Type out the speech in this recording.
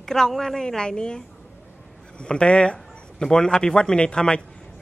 ក្រុងណាកន្លែងនេះ។ ប៉ុន្តែតំបន់អភិវឌ្ឍមានន័យថាម៉េច?